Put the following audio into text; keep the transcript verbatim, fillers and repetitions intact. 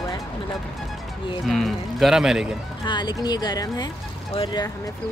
हुआ है, मतलब ये दाल है। गरम है लेकिन। हाँ, लेकिन ये गरम है और हमें।